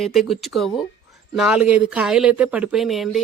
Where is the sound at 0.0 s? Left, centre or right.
Centre.